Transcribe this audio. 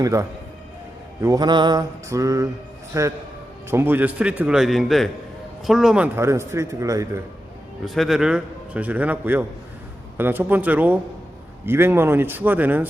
입니다. 요 하나, 둘, 셋 전부 이제 스트리트 글라이드인데 컬러만 다른 스트리트 글라이드 요 세 대를 전시를 해놨고요. 가장 첫 번째로 200만원이 추가되는.